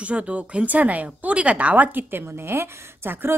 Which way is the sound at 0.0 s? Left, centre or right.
Right.